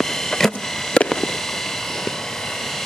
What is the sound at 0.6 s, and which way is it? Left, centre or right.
Fireworks, centre.